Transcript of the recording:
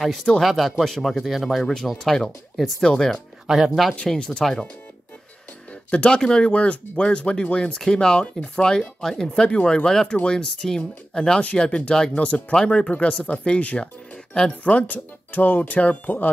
I still have that question mark at the end of my original title. It's still there. I have not changed the title. The documentary Where's Wendy Williams came out in February, right after Williams' team announced she had been diagnosed with primary progressive aphasia and frontotemporal.